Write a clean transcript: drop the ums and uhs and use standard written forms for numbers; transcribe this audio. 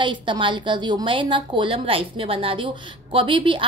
इस्तेमाल कर रही हूँ। मैं ना कोलम राइस में बना रही हूँ। कभी भी।